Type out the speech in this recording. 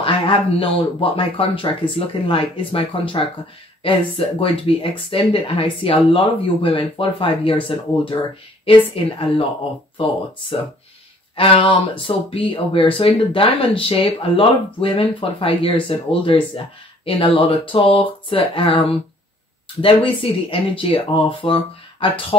I have known what my contract is looking like. Is my contract is going to be extended? And I see a lot of you women 45 years and older is in a lot of thoughts. So be aware. So in the diamond shape, a lot of women 45 years and older is in a lot of talks. Then we see the energy of a